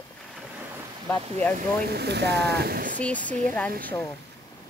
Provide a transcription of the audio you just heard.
But we are going to the CC Rancho.